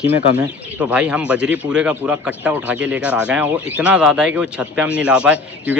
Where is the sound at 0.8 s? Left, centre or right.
Centre.